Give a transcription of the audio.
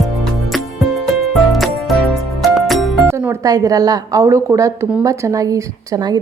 So ನೋಡ್ತಾ ಇದ್ದೀರಲ್ಲ, ಅವಳು ಕೂಡ ತುಂಬ ಚೆನ್ನಾಗಿ ಚೆನ್ನಾಗಿ.